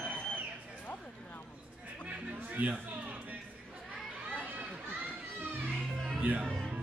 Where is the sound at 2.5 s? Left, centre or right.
Right.